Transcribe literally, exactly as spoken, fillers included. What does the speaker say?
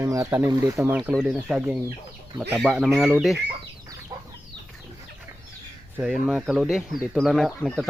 Mga tanim dito mga kalodi na saging, mataba na mga lodi. So ayun mga kalodi, dito lang na, nagtatapos.